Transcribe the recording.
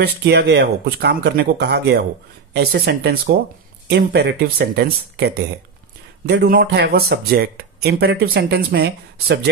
किया गया हो, कुछ काम करने को कहा गया हो, ऐसे सेंटेंस को इंपेरेटिव सेंटेंस कहते हैं। They do not have a subject. Imperative sentence में सब्जेक्ट।